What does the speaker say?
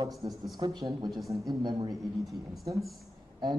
This description, which is an in-memory ADT instance, and